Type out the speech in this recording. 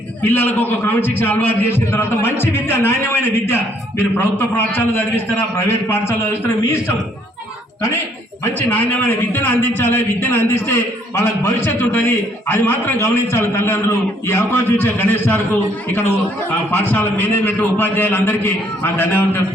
పిల్లలకు ఒక క్రమశిక్షణ అలవాటు చేసిన తర్వాత మంచి విద్య, నాణ్యమైన విద్య, మీరు ప్రభుత్వ పాఠశాల చదివిస్తారా, ప్రైవేట్ పాఠశాల చదివిస్తారా, మీ ఇష్టం. కానీ మంచి నాణ్యమైన విద్యను అందించాలి. విద్యను అందిస్తే వాళ్ళకి భవిష్యత్తు ఉంటుంది. అది మాత్రం గమనించాలి తల్లిదండ్రులు. ఈ అవకాశం ఇచ్చే గణేష్ సార్కు, ఇక్కడ పాఠశాల మేనేజ్మెంట్, ఉపాధ్యాయులందరికీ నా ధన్యవాదాలు.